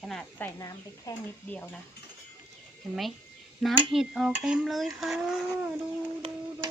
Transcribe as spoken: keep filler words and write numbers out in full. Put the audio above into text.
ขนาดใส่น้ำไปแค่นิดเดียวนะ เห็นไหม น้ำเห็ดออกเต็มเลยค่ะ ดูดูดู